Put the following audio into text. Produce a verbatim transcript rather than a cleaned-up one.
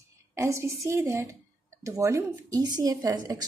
As we see that the volume of E C F has